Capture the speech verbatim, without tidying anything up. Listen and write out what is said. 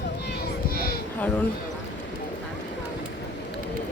কারণ।